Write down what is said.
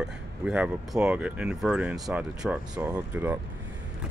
We have a plug, an inverter inside the truck, so I hooked it up.